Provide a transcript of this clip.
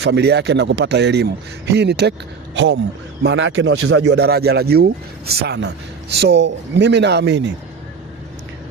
Familia yake na kupata elimu. Hii ni take home, maana yake ni wachezaji wa daraja la juu sana. So mimi naamini.